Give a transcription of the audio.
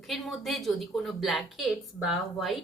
মুখের মধ্যে যদি কোনো ব্ল্যাক হেডস বা হোয়াইট